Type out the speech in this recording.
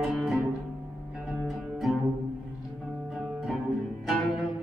(no speech)